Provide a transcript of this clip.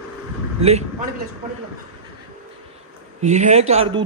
ले। पानी पिला इसको, पानी पिला। ये है क्या दूध?